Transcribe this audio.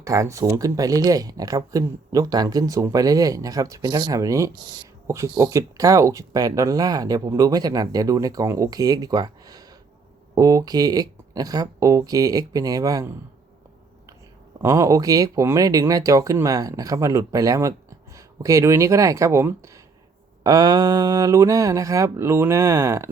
ฐานสูงขึ้นไปเรื่อยๆนะครับขึ้นยกฐานขึ้นสูงไปเรื่อยๆนะครับจะเป็นรากฐานแบบนี้ 6.9 6.8 ดอลลาร์เดี๋ยวผมดูไม่ถนัดเดี๋ยวดูในกล่อง OKX ดีกว่า OKX นะครับ OKX เป็นยังไงบ้าง อ๋อ OKX ผมไม่ได้ดึงหน้าจอขึ้นมานะครับ มันหลุดไปแล้วมาโอเค ดูในนี้ก็ได้ครับผม ลูน่านะครับลูน่า